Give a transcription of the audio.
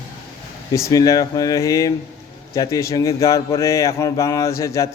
বিসমিল্লাহির রহমানির রহিম। জাতীয় সঙ্গীত গাওয়ার পরে এখন বাংলাদেশের জাতীয়।